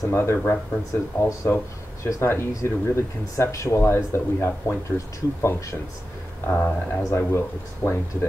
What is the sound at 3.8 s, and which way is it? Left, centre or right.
Speech, left.